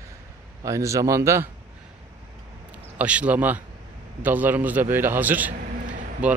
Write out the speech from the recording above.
Aynı zamanda aşılama dallarımız da böyle hazır. Bu